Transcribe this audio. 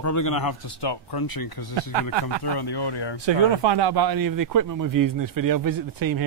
Probably going to have to stop crunching because this is going to come through on the audio. So if you want to find out about any of the equipment we've used in this video, visit the team here.